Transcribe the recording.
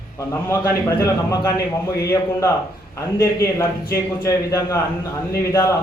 నమ్మకాన్ని, ప్రజల నమ్మకాన్ని మమ్ము వేయకుండా అందరికీ లబ్ధి చేకూర్చే విధంగా అన్ని విధాల.